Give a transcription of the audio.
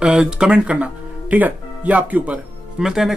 Comment करना, ठीक है, ये आपके ऊपर है। मिलते हैं।